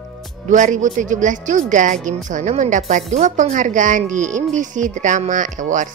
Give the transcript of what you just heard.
2017 juga Kim Seon Ho mendapat dua penghargaan di MBC Drama Awards.